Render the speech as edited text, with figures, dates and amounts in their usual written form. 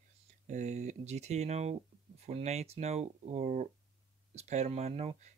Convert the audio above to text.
GTA ነው፣ Fortnite ነው or Spiderman ነው።